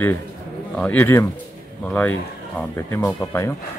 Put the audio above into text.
एडिएमलाई भेट्ने मौका पायौँ।